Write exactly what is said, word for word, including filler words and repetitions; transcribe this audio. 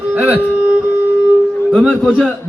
Evet. Ömer Koca.